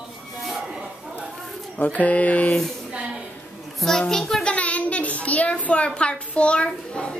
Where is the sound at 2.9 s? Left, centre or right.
Centre.